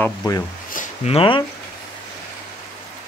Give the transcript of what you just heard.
Был. Но.